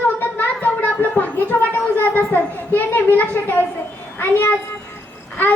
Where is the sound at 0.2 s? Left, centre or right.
Left.